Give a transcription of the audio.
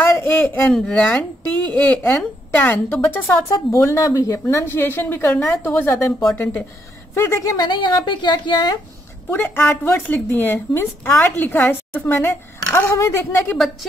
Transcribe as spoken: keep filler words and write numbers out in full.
A N ran, T A N tan. तो बच्चा साथ साथ बोलना भी है, प्रोनाउंसिएशन भी करना है, तो वो ज्यादा इंपॉर्टेंट है। फिर देखिए मैंने यहाँ पे क्या किया है, पूरे एट वर्ड्स लिख दिए हैं, मीन्स एट लिखा है सिर्फ मैंने। अब हमें देखना है कि बच्चे।